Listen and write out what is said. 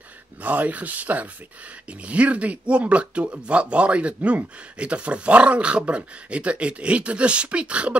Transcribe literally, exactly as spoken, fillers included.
Na hy gesterf het. En hierdie oomblik toe waar, waar hy dit noem, het 'n verwarring gebring, het 'n het, het 'n dispuut gebring.